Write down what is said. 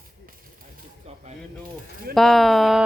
ยืนดู ปอ